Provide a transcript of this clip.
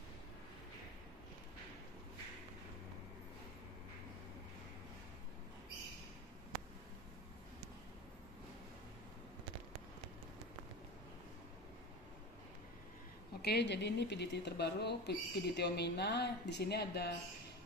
Oke, jadi ini PDT terbaru, PDT Omena. Di sini ada